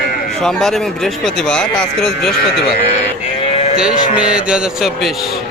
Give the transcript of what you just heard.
সোমবার এবং বৃহস্পতিবার। আজকের রোজ বৃহস্পতিবার 23 মে 2024।